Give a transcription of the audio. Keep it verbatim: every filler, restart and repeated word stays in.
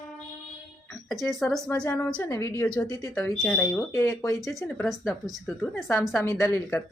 આજે સરસ મજાનો છે ને વિડીયો જોતી હતી તો વિચાર આવ્યો કે કોઈ જે છે ને પ્રશ્ન પૂછતું હતું ને સામસામી દલીલ કરતું.